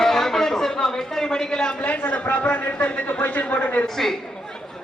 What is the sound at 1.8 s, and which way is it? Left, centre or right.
A man's voice, left.